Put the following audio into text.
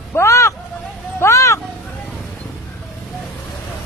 Bok! Bok!